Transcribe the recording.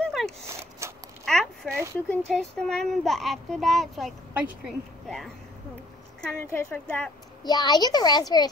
Like, at first you can taste the lemon, but after that it's like ice cream. Yeah, kind of tastes like that. Yeah, I get the raspberry.